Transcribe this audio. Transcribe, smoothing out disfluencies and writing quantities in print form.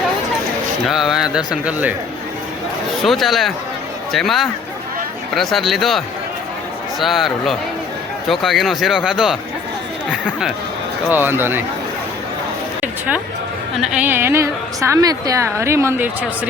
હા, હવે અહીંયા દર્શન કરી લે. શું ચાલે જયમાં? પ્રસાદ લીધો? સારું, લો. ચોખા ઘીનો શીરો ખાધો તો વાંધો નહીં. છે અને અહીંયા એની સામે ત્યાં હરિમંદિર છે, શ્રી.